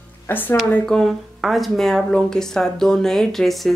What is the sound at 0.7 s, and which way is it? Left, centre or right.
Speech, centre.